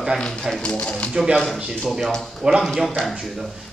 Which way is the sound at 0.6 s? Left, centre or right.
Left.